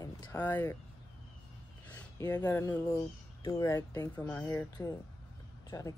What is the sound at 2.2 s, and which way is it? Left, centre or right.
Speech, centre.